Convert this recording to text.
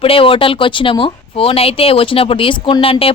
ఇప్పుడే హోటల్కి వచ్చినాము. ఫోన్ అయితే వచ్చినప్పుడు తీసుకుండంటే.